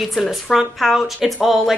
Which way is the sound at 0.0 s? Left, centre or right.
Centre.